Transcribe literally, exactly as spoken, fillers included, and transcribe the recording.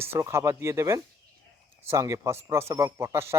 মিশ্র খাবার দিয়ে দেবেন, সঙ্গে ফসফরাস এবং পটাশ।